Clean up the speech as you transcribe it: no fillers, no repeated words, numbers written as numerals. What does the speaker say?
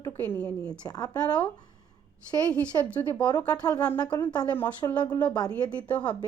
টুকুই নিয়ে নিয়েছে। আপনারাও সেই হিসেব যদি বড় কাঁঠাল রান্না করেন তাহলে মশলাগুলো বাড়িয়ে দিতে হবে।